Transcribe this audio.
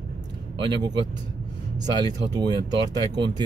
Anyagokat szállítható ilyen tartálykonténerek.